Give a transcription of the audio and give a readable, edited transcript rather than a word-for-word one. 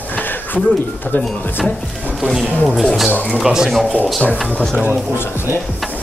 古い建物ですね。本当に校舎、昔の校舎。昔の校舎ですね。